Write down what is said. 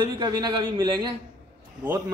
भी कभी ना कभी मिलेंगे। बहुत।